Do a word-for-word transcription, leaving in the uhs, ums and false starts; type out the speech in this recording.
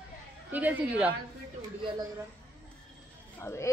ये कैसे गिरा? टूट गया लग रहा। अब।